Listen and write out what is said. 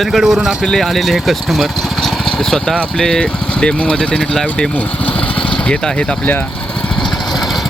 सज्जनगडवरून आपल्याला आलेले हे कस्टमर, ते स्वतः आपले डेमोमध्ये त्यांनी लाईव्ह डेमो घेत आहेत आपल्या.